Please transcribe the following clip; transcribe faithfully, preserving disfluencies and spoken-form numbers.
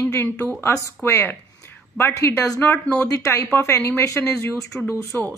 Into a square, but he does not know the type of animation is used to do so.